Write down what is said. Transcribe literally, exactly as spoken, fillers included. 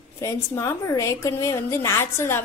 Friends, மாம்பழம் ஏற்கனவே வந்து நேச்சுரலாகவே.